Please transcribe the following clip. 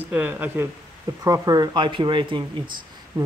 Like a proper IP rating, it's